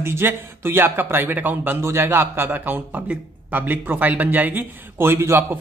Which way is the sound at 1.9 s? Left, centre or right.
Right.